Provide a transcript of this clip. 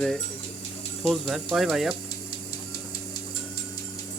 Poz ver. Bay bay yap.